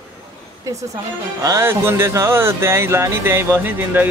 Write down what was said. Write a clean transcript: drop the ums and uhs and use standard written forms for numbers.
त्यसो छ। कुन देशमा हो त्यहीँ लाने, त्यहीँ बस्ने जिन्दगी।